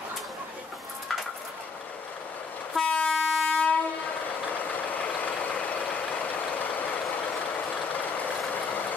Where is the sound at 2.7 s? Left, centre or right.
Centre.